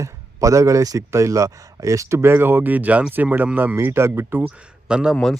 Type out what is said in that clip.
ಪದಗಳೇ ಸಿಗ್ತಾ ಇಲ್ಲ. ಎಷ್ಟು ಬೇಗ ಹೋಗಿ ಝಾನ್ಸಿ ಮೇಡಮ್ನ ಮೀಟ್ ಆಗಿಬಿಟ್ಟು ನನ್ನ ಮನಸ್ಸು.